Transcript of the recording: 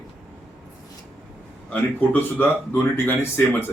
आणि फोटो सुद्धा दोन्ही ठिकाणी सेमच आहे.